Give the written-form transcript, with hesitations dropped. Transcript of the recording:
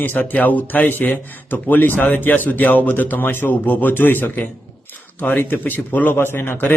સાથે આવું થાય છે તો પોલીસ આવે ત્યાં સુધી આવો બધો તમાશો ઊભો ઊભો જોઈ શકે. તો આ રીતે પછી ભોલો પાછો એના ઘરે.